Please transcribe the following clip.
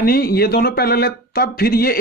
यानी ये दोनों पैरेलल है, तब फिर ये।